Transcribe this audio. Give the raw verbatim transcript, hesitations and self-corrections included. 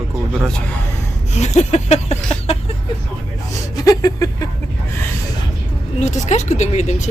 Выбирать. Ну, ти скажеш, куди ми їдемо чи